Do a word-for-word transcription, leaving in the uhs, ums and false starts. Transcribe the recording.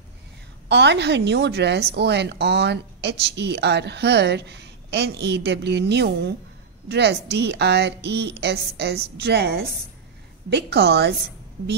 On her new dress, O N on, H E R her, N E W new, dress, D R E S S dress, because.